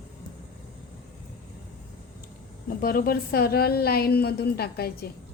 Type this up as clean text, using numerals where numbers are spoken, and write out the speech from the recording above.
बरोबर सरळ लाईनमधून टाकायचे.